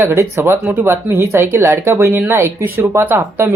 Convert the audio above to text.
या घडीत सर्वात मोठी बातमी हीच आहे की लाडक्या बहिणींना 2100 रुपयाचा हप्ता.